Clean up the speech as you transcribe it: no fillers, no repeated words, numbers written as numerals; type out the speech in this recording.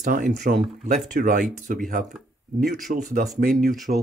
Starting from left to right, so we have neutral, so that's main neutral.